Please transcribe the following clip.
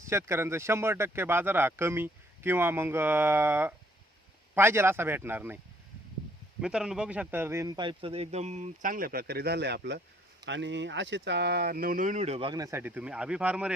शेतकऱ्यांचा 100% बाजार हा कमी किंवा मग पाहिजे असा भेटणार नाही. मित्रांनो, बघू शकता, रेन पाईपचं एकदम चांगल्या प्रकारे झालं आहे आपलं. आणि असेच नवनवीन व्हिडिओ बघण्यासाठी तुम्ही अभि फार्मर.